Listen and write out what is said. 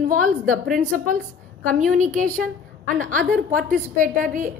Involves the principals, communication and other participatory.